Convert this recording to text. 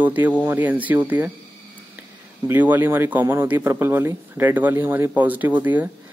होती है वो हमारी NC होती है, ब्लू वाली हमारी कॉमन होती है, पर्पल वाली, रेड वाली हमारी पॉजिटिव होती है।